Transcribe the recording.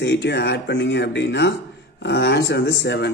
8ஐயும் add பண்ணீங்க அப்படின்னா answer வந்து 7.